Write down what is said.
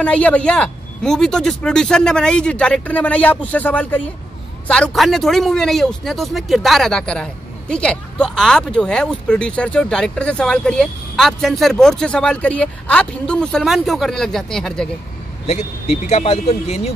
बनाई है भैया, मूवी तो जिस प्रोड्यूसर ने बनाई, जिस डायरेक्टर ने बनाई, आप उससे सवाल करिए। शाहरुख खान ने थोड़ी मूवी बनाई है, उसने तो उसमें किरदार अदा करा है, ठीक है। तो आप जो है उस प्रोड्यूसर से और डायरेक्टर से सवाल करिए, आप सेंसर बोर्ड से सवाल करिए। आप हिंदू मुसलमान क्यों करने लग जाते हैं हर जगह? लेकिन दीपिका पादुकोण जेएनयू।